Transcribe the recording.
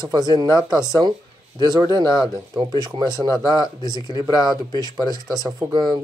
A fazer natação desordenada. Então o peixe começa a nadar desequilibrado, o peixe parece que está se afogando.